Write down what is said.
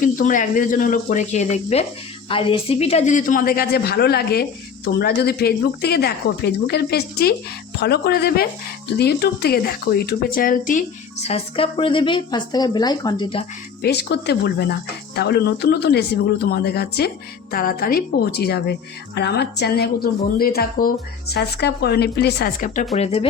কিন্তু তোমরা একদিনের জন্য হলেও করে খেয়ে দেখবে। আর রেসিপিটা যদি তোমাদের কাছে ভালো লাগে, তোমরা যদি ফেসবুক থেকে দেখো, ফেসবুকের পেজটি ফলো করে দেবে। যদি ইউটিউব থেকে দেখো, ইউটিউবের চ্যানেলটি সাবস্ক্রাইব করে দেবে। পাশ থাকা বেল আইকনটিটা প্রেস করতে ভুলবে না, তাহলে নতুন নতুন রেসিপিগুলো তোমাদের কাছে তাড়াতাড়ি পৌঁছে যাবে। আর আমার চ্যানেলে কোনো বন্ধুই থাকো, সাবস্ক্রাইব করেনি, প্লিজ সাবস্ক্রাইবটা করে দেবে।